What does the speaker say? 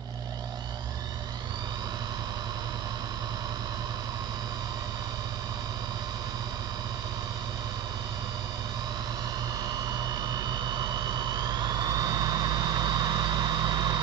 (no speech)